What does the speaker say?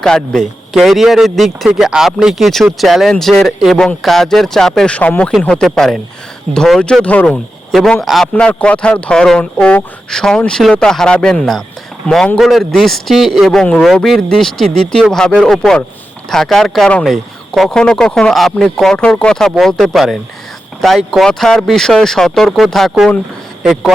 কাটবে। ক্যারিয়ারের দিক থেকে আপনি কিছু চ্যালেঞ্জের এবং কাজের চাপের সম্মুখীন হতে পারেন। ধৈর্য ধরুন এবং আপনার কথার ধরন ও সহনশীলতা হারাবেন না। মঙ্গলের দৃষ্টি এবং রবির দৃষ্টি দ্বিতীয় ভাবের ওপর থাকার কারণে কখনো কখনো আপনি কঠোর কথা বলতে পারেন, তাই কথার বিষয়ে সতর্ক থাকুন।